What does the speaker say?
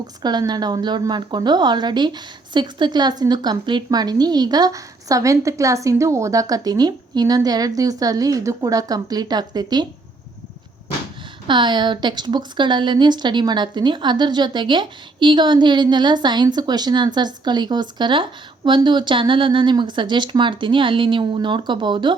ಬುಕ್ಸ್ಗಳನ್ನು download ಮಾಡಿಕೊಂಡು already sixth ಕ್ಲಾಸಿಂದು complete ಮಾಡೀನಿ. ಈಗ ಸೆವೆಂತ್ ಕ್ಲಾಸಿಂದು ಓದಾಕತ್ತೀನಿ. ಇನ್ನೊಂದು 2 ದಿವಸದಲ್ಲಿ ಇದು ಕೂಡ ಕಂಪ್ಲೀಟ್ ಆಗ್ತೈತಿ. Text ಬುಕ್ಸ್ಗಳಲ್ಲೇ study ಮಾಡಾಕ್ತೀನಿ. ಅದ್ರ ಜೊತೆಗೆ ಈಗ ಒಂದು ಹೇಳಿದ್ನಲ್ಲ, ಸೈನ್ಸ್ ಕ್ವೆಶನ್ ಆನ್ಸರ್ಸ್ಗಳಿಗೋಸ್ಕರ ಒಂದು ಚಾನಲನ್ನು ನಿಮಗೆ ಸಜೆಸ್ಟ್ ಮಾಡ್ತೀನಿ, ಅಲ್ಲಿ ನೀವು ನೋಡ್ಕೋಬಹುದು.